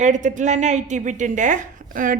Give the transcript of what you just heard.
എടുത്തിട്ടുള്ള നൈറ്റി ബിറ്റിന്റെ.